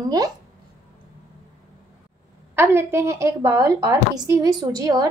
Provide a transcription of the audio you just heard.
अब लेते हैं एक बाउल और पीसी हुई सूजी और